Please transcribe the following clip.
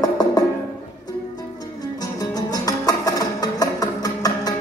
(no speech)